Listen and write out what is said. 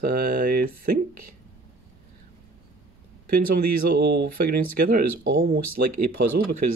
I think. Putting some of these little figurines together is almost like a puzzle because